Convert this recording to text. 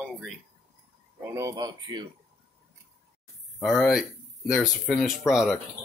Hungry. I don't know about you. All right, there's the finished product.